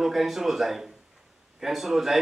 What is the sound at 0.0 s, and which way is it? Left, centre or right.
Speech, centre.